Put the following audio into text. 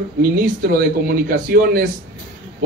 Ministro de Comunicaciones.